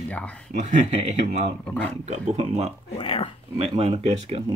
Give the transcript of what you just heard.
Jaha. Ei, mä oon kabu. Mä en oo keskellä.